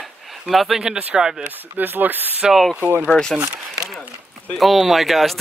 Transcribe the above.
Nothing can describe this. This looks so cool in person. Oh my gosh.